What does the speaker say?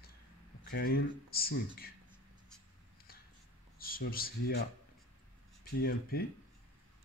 وكاين sink. Source هي PNP.